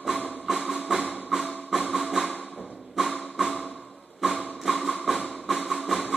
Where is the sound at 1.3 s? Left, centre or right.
Right.